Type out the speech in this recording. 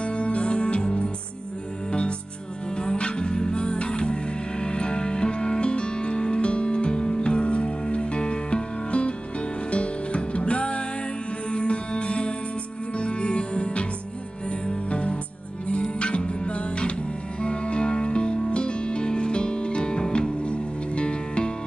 I can see there's trouble on your mind. Blindly and half as quickly as you've been telling me goodbye.